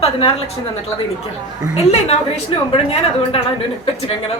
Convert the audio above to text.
16 ലക്ഷം തന്നിട്ടുള്ളത് എനിക്കാണ്. എല്ലാ ഇനോഗ്രേഷന് പോകുമ്പോഴും ഞാൻ അതുകൊണ്ടാണ് അനുവിനെ പറ്റി അങ്ങനെ.